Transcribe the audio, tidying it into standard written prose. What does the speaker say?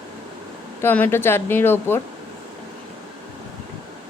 Tomato চাটনির ওপর।